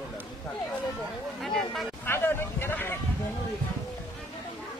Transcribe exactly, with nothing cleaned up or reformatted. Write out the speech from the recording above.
ขาเดินไปอีกก็ได้